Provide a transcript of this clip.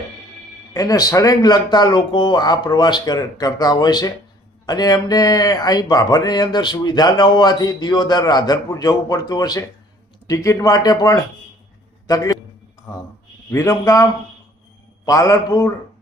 એને સળંગ લગતા લોકો આ પ્રવાસ કરતા હોય છે અને એમને અહીં ભાભરની અંદર સુવિધા ન હોવાથી દિયોદર, રાધનપુર જવું પડતું હશે. ટિકિટ માટે પણ તકલીફ. હા, વિરમગામ, પાલનપુર.